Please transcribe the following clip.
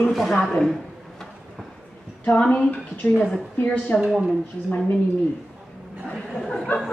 To happen. Tommy, Katrina's a fierce young woman. She's my mini-me.